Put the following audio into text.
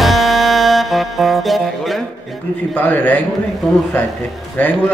Regole? Le principali regole sono sette. Regola.